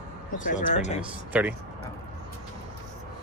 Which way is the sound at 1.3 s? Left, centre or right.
Centre.